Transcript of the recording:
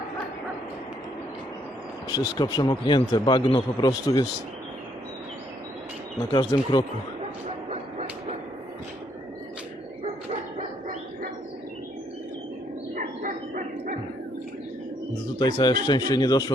Wszystko przemoknięte, bagno po prostu jest na każdym kroku. No tutaj całe szczęście nie doszło.